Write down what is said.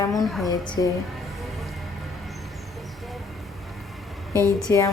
কেমন হয়েছে। এই যে।